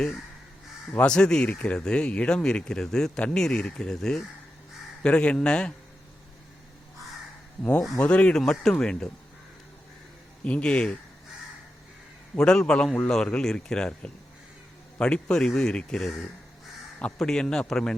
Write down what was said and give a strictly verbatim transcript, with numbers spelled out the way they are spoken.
வசதி இருக்கிறது, இடம் இருக்கிறது, தண்ணீர் இருக்கிறது. பிறகு என்ன? மு முதலீடு மட்டும் வேண்டும். இங்கே உடல் பலம் உள்ளவர்கள் இருக்கிறார்கள், படிப்பறிவு இருக்கிறது. அப்படி என்ன, அப்புறம் என்ன?